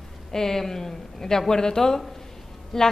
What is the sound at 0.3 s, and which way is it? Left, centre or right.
A woman's voice, centre.